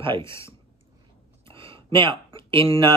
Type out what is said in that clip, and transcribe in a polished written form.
pace. Now, in